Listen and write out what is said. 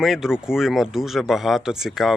Ми друкуємо дуже багато цікавих.